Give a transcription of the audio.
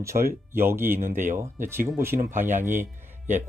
전철역이 있는데요. 지금 보시는 방향이